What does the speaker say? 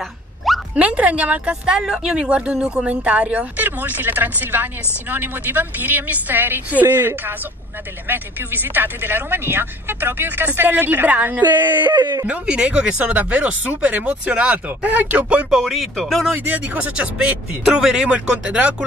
Mentre andiamo al castello, io mi guardo un documentario. Per molti la Transilvania è sinonimo di vampiri e misteri. Sì. Non a caso, una delle mete più visitate della Romania è proprio il castello di Bran. Sì. Non vi nego che sono davvero super emozionato e anche un po' impaurito. Non ho idea di cosa ci aspetti. Troveremo il Conte Dracula.